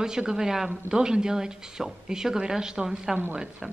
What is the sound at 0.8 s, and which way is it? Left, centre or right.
A woman's voice, centre.